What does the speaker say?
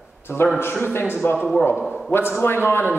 To learn true things about the world. What's going on in